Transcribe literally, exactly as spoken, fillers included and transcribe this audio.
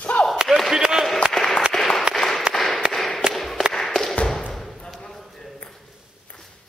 Good, Peter.